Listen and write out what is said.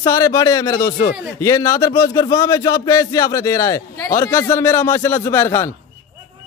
सारे बड़े हैं मेरे दोस्तों। ये नादर Bloch goat farm है जो आपको ऐसी ऑफर दे रहा है। और कज़न मेरा माशाल्लाह जुबैर खान।